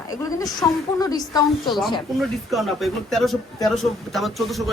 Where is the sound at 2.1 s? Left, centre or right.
Centre.